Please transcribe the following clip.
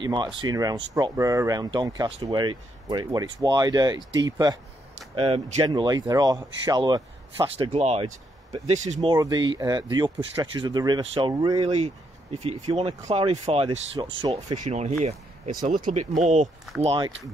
You might have seen around Sprotbrough, around Doncaster, where it's wider, it's deeper. Generally, there are shallower, faster glides, but this is more of the upper stretches of the river. So really, if you want to clarify this sort of fishing on here, it's a little bit more like